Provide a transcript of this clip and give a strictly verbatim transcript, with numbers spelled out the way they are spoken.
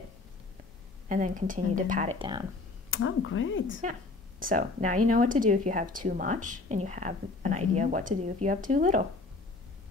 And then continue to pat it down. Oh, great. Yeah. So now you know what to do if you have too much, and you have an idea of what to do if you have too little.